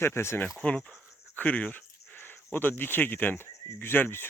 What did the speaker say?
Tepesine konup kırıyor. O da dike giden güzel bir